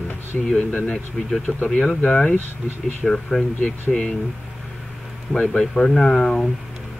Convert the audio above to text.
See you in the next video tutorial, guys. This is your friend Jake saying bye bye for now.